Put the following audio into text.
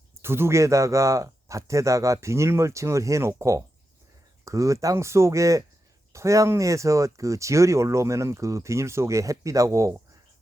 두둑에다가 밭에다가 비닐 멀칭을 해 놓고 그 땅 속에 토양 내에서 그 지열이 올라오면은 그 비닐 속에 햇빛하고